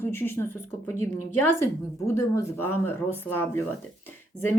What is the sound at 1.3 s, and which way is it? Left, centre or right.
Speech, left.